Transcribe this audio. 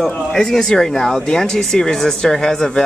As you can see right now, the NTC resistor has a